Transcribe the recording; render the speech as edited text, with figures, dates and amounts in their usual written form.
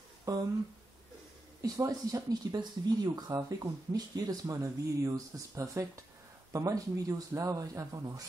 Ich weiß, ich habe nicht die beste Videografik und nicht jedes meiner Videos ist perfekt. Bei manchen Videos laber ich einfach nur.